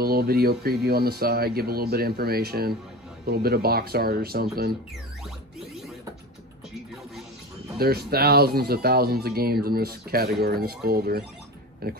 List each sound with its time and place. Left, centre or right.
0.0 s speech: right
7.8 s speech: right